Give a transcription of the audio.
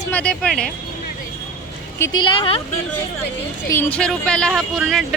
मध्ये पण आहे. कितीला आहे हा? 300 रुपयाला हा पूर्ण.